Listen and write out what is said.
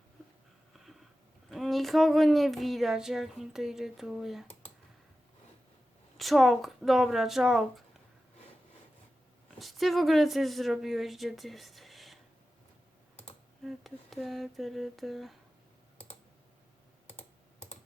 Nikogo nie widać, jak mnie to irytuje. Czołg, dobra, czołg. Czy ty w ogóle coś zrobiłeś? Gdzie ty jesteś? Te, te, te, te, te.